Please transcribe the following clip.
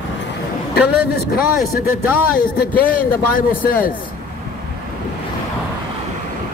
To live is Christ, and to die is to gain, the Bible says.